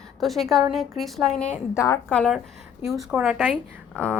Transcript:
তো সেই কারণে ক্রিজ লাইনে dark colour use করাটাই।